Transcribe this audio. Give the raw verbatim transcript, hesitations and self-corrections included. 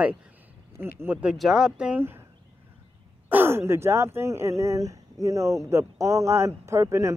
Like, with the job thing, the job thing, and then, you know, the online perping and